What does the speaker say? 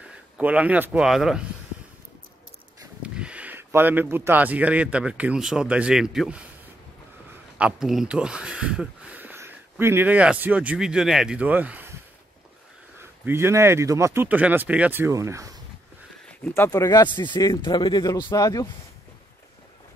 Con la mia squadra. Fatemi buttare la sigaretta perché non so da esempio, appunto. Quindi ragazzi, oggi video inedito, eh? Video inedito, ma tutto c'è una spiegazione. Intanto ragazzi, se intravedete lo stadio.